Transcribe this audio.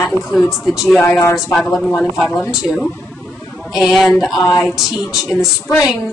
That includes the GIRs 511-1 and 511-2. And I teach in the spring